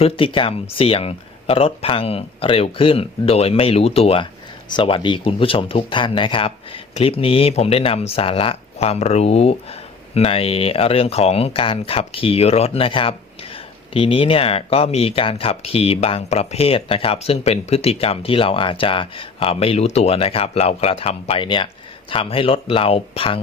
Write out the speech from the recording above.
พฤติกรรมเสี่ยงรถพังเร็วขึ้นโดยไม่รู้ตัว สวัสดีคุณผู้ชมทุกท่านนะครับ คลิปนี้ผมได้นำสาระความรู้ ในเรื่องของการขับขี่รถนะครับ ทีนี้เนี่ยก็มีการขับขี่บางประเภทนะครับ ซึ่งเป็นพฤติกรรมที่เราอาจจะไม่รู้ตัวนะครับ เรากระทำไปเนี่ยทำให้รถเราพัง